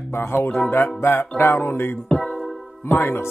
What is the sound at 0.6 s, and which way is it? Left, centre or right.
Speech, left.